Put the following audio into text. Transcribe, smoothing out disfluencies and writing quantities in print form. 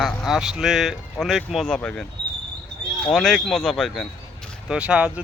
আসলে অনেক মজা পাইবেন, অনেক মজা পাইবেন। তো সাহায্য।